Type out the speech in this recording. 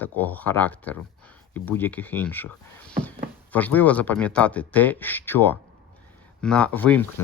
Такого характеру і будь-яких інших. Важливо запам'ятати те, що на вимкненому